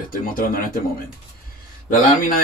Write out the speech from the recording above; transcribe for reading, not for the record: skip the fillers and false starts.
Estoy mostrando en este momento. La lámina.